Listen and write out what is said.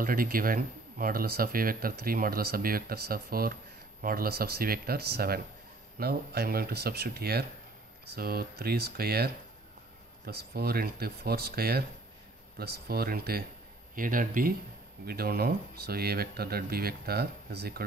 Already given modulus of A vector 3, modulus of B vector 4, modulus of C vector 7. Now I am going to substitute here. So 3 square plus 4 into 4 square plus 4 into A dot B, we don't know. So A vector dot B vector is equal